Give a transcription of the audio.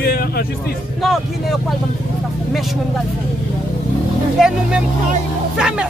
En justice. Non, Ginen yo pral ban m mèch mwen m pral fè. E nou menm, fè mèch.